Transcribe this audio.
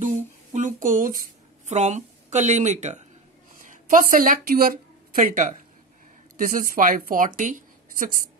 Do glucose from colorimeter. First select your filter. This is 540, 6.